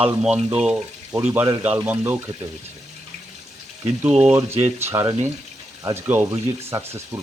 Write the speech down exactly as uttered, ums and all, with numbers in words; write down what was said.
মন্দ, পরিবারের গালমন্দও খেতে হয়েছে, কিন্তু ওর জেদ ছাড়েনি। আজকে অভিজিৎ সাকসেসফুল।